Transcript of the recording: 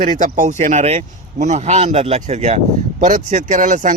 सरीचा पाऊस येणार आहे, म्हणून हा अंदाज लक्षात घ्या. परत शेतकऱ्याला सांग.